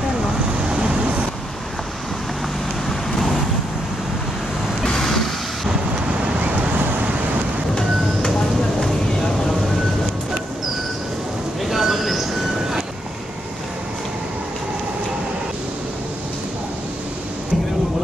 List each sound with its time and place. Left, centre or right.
0.7 s vehicle: right
2.9 s vehicle: centre
4.8 s vehicle: centre
11.6 s train: centre